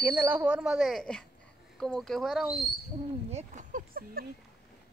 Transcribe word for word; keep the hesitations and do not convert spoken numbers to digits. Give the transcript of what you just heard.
Tiene la forma de como que fuera un, un muñeco. Sí.